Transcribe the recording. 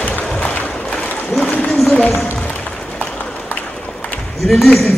Вот теперь залазь. Или лестницу.